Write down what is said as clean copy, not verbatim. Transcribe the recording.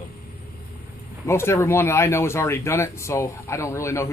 Most everyone that I know has already done it, so I don't really know who